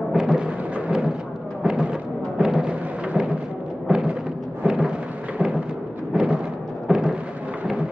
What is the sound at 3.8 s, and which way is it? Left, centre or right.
Music, centre.